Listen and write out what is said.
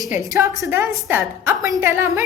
Chalk सुद्धा असतात. आपण त्याला.